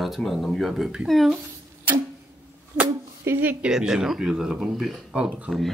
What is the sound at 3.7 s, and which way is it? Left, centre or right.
Speech, centre.